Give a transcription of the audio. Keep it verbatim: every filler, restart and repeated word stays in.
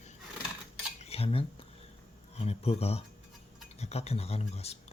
이렇게 하면 안에 버가 그냥 깎여 나가는 것 같습니다.